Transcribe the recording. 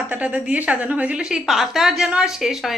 পাতা টাতা দিয়ে সাজানো হয়েছিল, সেই পাতা যেন আর শেষ হয়।